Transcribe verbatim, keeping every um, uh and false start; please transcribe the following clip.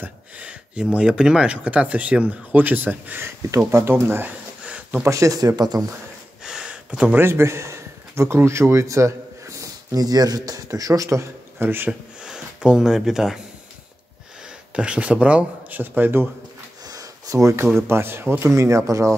Зимой. Я понимаю, что кататься всем хочется и тому подобное. Но последствия потом. Потом резьбы выкручиваются, не держит, то еще что. Короче, полная беда. Так что собрал. Сейчас пойду свой колыпать. Вот у меня, пожалуйста.